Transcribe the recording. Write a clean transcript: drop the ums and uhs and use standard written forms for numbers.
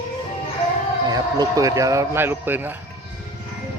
นี่ครับลูกปืนเดี๋ยวเราไล่ลูกปืนก็